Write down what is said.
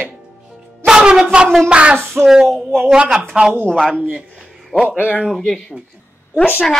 Va mu maso, uragapfa wubamye. Oh, reka nkubwire ikintu. Ushaka.